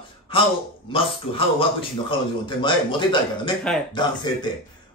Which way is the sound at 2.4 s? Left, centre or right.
Centre.